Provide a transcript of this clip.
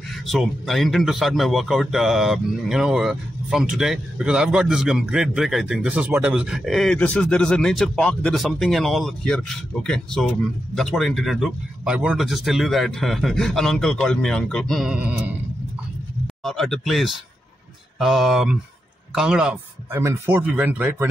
So I intend to start my workout, from today, because I've got this great break. I think this is what I was, hey, there is a nature park, there is something and all here. Okay, so that's what I intend to do. I wanted to just tell you that an uncle called me uncle. At a place, Kangra, I mean, fort we went, right?